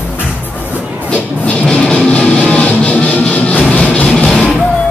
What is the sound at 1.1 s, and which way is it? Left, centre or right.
Music, centre.